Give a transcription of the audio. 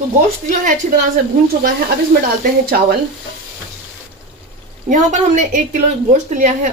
तो गोश्त जो है अच्छी तरह से भून चुका है। अब इसमें डालते हैं चावल। यहाँ पर हमने 1 किलो गोश्त लिया है।